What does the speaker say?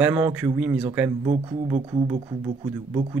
Vraiment que oui, mais ils ont quand même beaucoup, beaucoup, beaucoup, beaucoup, beaucoup.